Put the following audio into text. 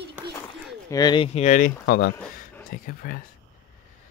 You ready? You ready? Hold on. Take a breath.